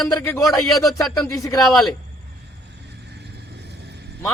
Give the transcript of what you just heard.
అందరికీ కూడా ఏదో చట్టం తీసుకురావాలి.